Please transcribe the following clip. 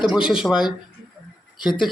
বসে সবাই খেতে।